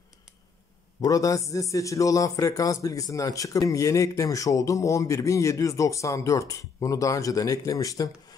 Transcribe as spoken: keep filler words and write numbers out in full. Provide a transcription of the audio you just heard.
Buradan sizin seçili olan frekans bilgisinden çıkıp yeni eklemiş olduğum on bir bin yedi yüz doksan dört. Bunu daha önceden eklemiştim.